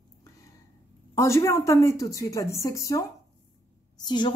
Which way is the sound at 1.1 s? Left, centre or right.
Centre.